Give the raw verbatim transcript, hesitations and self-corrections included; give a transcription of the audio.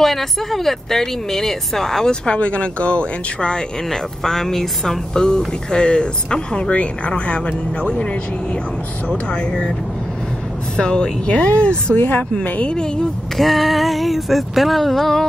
And I still have a good thirty minutes, so I was probably gonna go and try and find me some food because I'm hungry and I don't have no energy. I'm so tired. So yes, we have made it, you guys. It's been a long